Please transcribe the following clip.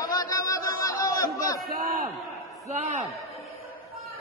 Давай, давай, давай, давай! Сам! Сам!